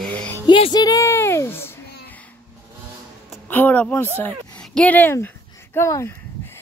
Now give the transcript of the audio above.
Yes, it is. Hold up one sec. Get in. Come on.